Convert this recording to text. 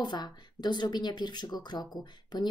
Do zrobienia pierwszego kroku, ponieważ